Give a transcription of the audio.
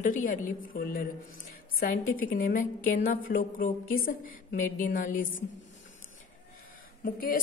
या leaf roller. Scientific name है कैनाफ्लोक्रोकिस मेडिनालिस। मुकेश।